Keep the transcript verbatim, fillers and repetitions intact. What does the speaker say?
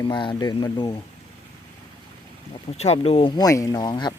มาเดินมาดู ผมชอบดูห้วยหนองครับ